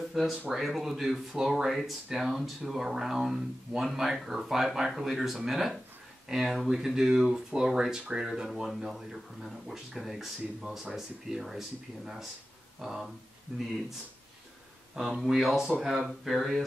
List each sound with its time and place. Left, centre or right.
0.1 s speech: centre
1.7 s speech: centre
12.8 s speech: centre
15.0 s speech: centre